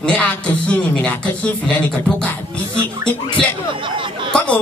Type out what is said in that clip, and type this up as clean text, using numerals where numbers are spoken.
Ne y'a kɛ sin nin minɛ, a kɛ sin fila nin ka to k'a bisi filɛ. Comme.